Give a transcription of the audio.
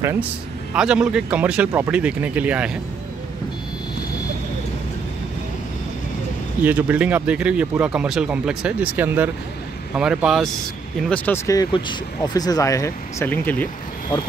Friends, आज हम लोग एक कमर्शियल प्रॉपर्टी देखने के लिए आए हैं। ये जो बिल्डिंग आप देख रहे हो ये पूरा कमर्शियल कॉम्प्लेक्स है, जिसके अंदर हमारे पास इन्वेस्टर्स के कुछ ऑफिसेज आए हैं सेलिंग के लिए और।